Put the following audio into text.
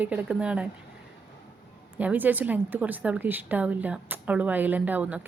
കിടക്കുന്ന കാണാൻ. ഞാൻ വിചാരിച്ചു ലെങ്ത്ത് കുറച്ചത് അവൾക്ക് ഇഷ്ടാവില്ല, അവൾ വയലന്റ് ആവുന്നൊക്കെ.